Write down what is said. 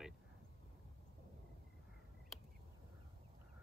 Wait.